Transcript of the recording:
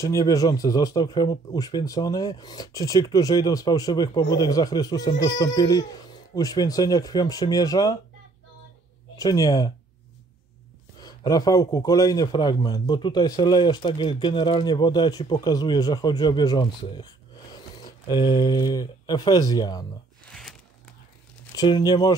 Czy niewierzący został krwią uświęcony? Czy ci, którzy idą z fałszywych pobudek za Chrystusem, dostąpili uświęcenia krwią przymierza? Czy nie? Rafałku, kolejny fragment, bo tutaj se lejesz tak generalnie wodę, ja ci pokazuję, że chodzi o wierzących. Efezjan. Czy nie